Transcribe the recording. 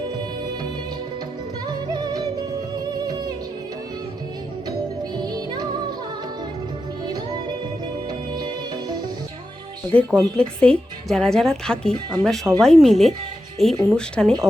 আমাদের কমপ্লেক্সেই যারা যারা থাকি আমরা সবাই মিলে এই অনুষ্ঠানে।